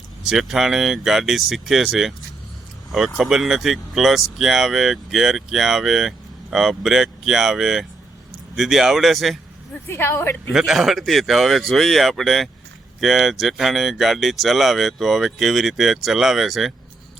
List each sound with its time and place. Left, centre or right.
0.3 s speech: centre
3.2 s speech: centre
9.8 s a woman's voice: left
10.5 s speech: centre